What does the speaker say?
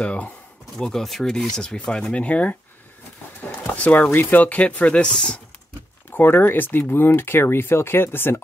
So we'll go through these as we find them in here. So our refill kit for this quarter is the Wound Care Refill Kit. This is an